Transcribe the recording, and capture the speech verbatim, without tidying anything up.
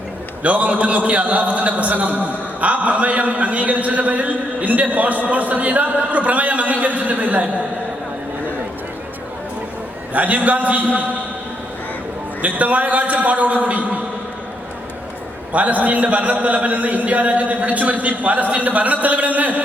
ലോകം ഉറ്റുനോക്കിയ അറാഫത്തിന്റെ പ്രസംഗം ആ പ്രമേയം അംഗീകരിച്ചതിന്റെ പേരിൽ, ഇന്ത്യ സ്പോൺസർ ചെയ്ത ഒരു പ്രമേയം അംഗീകരിച്ചതിന്റെ പേരിലായിരുന്നു. രാജീവ് ഗാന്ധി വ്യക്തമായ കാഴ്ചപ്പാടോടുകൂടി പാലസ്തീന്റെ ഭരണത്തലവനെന്ന് ഇന്ത്യ രാജ്യത്തെ വിളിച്ചു വരുത്തി പാലസ്തീന്റെ ഭരണത്തലവനെന്ന്.